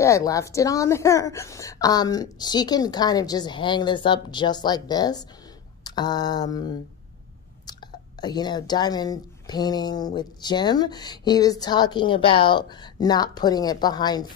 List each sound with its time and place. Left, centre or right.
0.0 s speech: centre